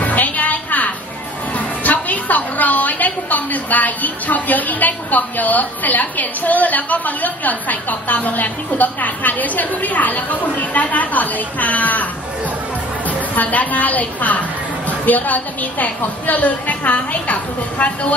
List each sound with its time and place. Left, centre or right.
0.0 s a sound: left
1.5 s a woman's voice: left
13.3 s a woman's voice: left